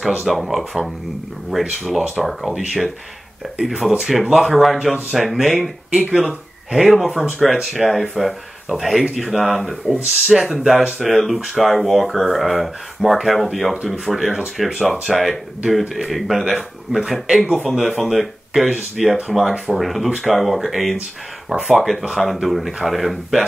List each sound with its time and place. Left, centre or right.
0.2 s speech: centre
5.9 s speech: right
6.2 s speech: centre
18.7 s speech: centre